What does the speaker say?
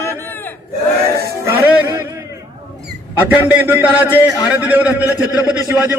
कारण अखंड हिंदुस्थानाचे आराध्य दैवत असलेले छत्रपती शिवाजी.